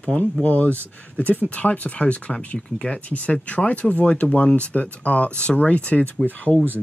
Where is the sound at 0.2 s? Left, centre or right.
Left.